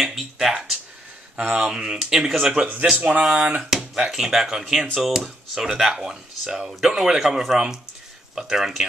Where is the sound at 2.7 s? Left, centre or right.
Right.